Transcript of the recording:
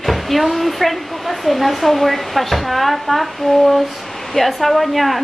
Yung friend ko kasi nasa work pa siya. Tapos, yung asawa niya,